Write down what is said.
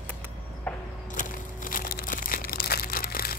(no speech)